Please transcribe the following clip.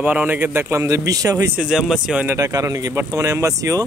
আবার অনেকে দেখলাম যে ভিসা হয়েছে যে এম্বাসি হয় না, এটার কারণ কি? বর্তমানে এম্বাসিও।